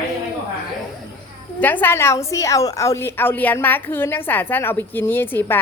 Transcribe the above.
จังซั่นเอาซี่เอาเหรียญมาคืนจังซั่น ซั่นเอาไปกิน 20 บาท